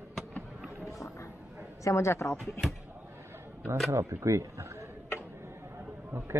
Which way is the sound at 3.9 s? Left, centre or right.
Right.